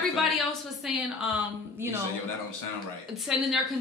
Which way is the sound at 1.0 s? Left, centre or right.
Centre.